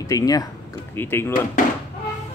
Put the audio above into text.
Tính nhá, cực kỳ tính luôn.